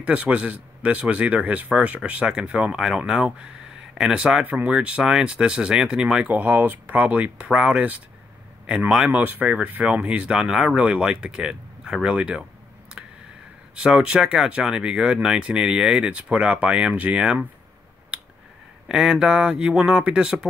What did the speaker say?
This was either his first or second film, I don't know. And aside from Weird Science, this is Anthony Michael Hall's probably proudest and my most favorite film he's done, and I really like the kid. I really do. So check out Johnny Be Good, 1988. It's put out by MGM. And you will not be disappointed.